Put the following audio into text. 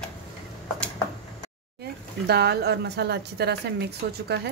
दाल और मसाला अच्छी तरह से मिक्स हो चुका है।